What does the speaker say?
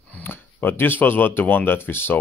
But this was what the one that we saw.